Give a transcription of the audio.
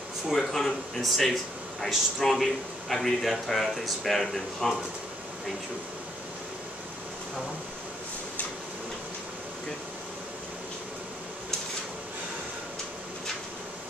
Fuel economy and safety. I strongly agree that Toyota is better than Honda. Thank you. How long? Good.